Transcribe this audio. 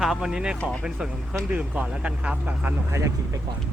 ครับวันนี้เนี่ยขอเป็นส่วนของเครื่องดื่มก่อนแล้วกันครับกับขนมทายากิไปก่อน